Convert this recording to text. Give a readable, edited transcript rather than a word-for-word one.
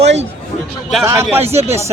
ওই যা পাইছে বেশ।